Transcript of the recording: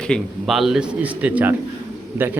বারলেস stretcher দেখেন।